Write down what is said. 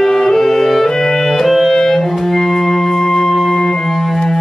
(no speech)